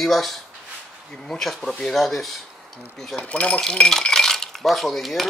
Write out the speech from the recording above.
Y muchas propiedades. Le ponemos un vaso de hielo.